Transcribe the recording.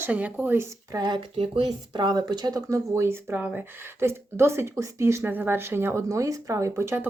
Якогось проекту, якоїсь справи, початок нової справи. Тобто досить успішне завершення одної справи і початок.